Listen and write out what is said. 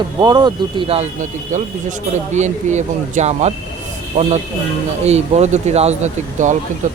বড় দুটি রাজনৈতিক দল, বিশেষ করে বিএনপি এবং জামাত, অন্য এই বড় দুটি রাজনৈতিক দল কিন্তু।